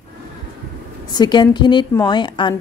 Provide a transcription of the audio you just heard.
চিকেনখিনিত মই।